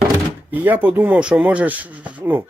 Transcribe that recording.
І я подумав, що може, ну,